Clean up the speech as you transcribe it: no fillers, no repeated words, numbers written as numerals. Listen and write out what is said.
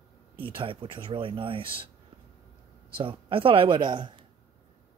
E-Type, which was really nice. So I thought I would